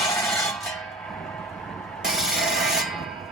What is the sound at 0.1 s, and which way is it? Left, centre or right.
Music, centre.